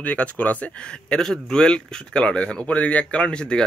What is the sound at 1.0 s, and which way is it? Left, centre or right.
Speech, centre.